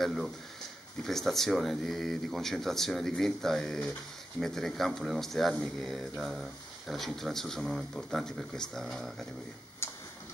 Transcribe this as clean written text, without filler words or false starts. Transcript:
Di prestazione, di concentrazione, di grinta e di mettere in campo le nostre armi che dalla cintura in su sono importanti per questa categoria.